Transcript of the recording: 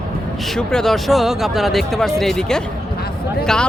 সুপ্রিয় দর্শক, আপনারা দেখতে পাচ্ছেন এইদিকে কাল।